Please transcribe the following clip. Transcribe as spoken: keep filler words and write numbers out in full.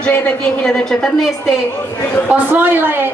Džebe dvije hiljade četrnaeste. Osvojila je.